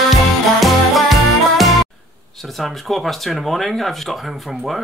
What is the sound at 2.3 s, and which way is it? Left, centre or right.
Speech, centre.